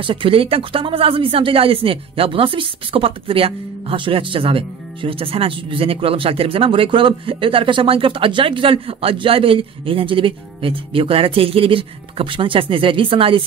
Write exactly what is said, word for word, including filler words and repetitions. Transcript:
Arkadaşlar kölelikten kurtarmamız lazım Wilson amca ile ailesini. Ya bu nasıl bir psikopatlıktır ya. Aha şuraya açacağız abi. Şuraya açacağız. Hemen şu düzene kuralım şalterimizi, hemen buraya kuralım. Evet arkadaşlar, Minecraft acayip güzel, acayip eğlenceli bir, evet bir o kadar da tehlikeli bir kapışmanın içerisindeyiz. Evet, Wilson ailesi.